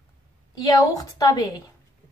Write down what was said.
ياغورت طبيعي.